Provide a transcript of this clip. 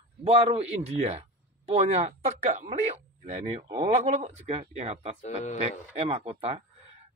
Waru India, pohonnya tegak meliuk. Nah, ini lekuk-lekuk juga yang atas badek mahkota.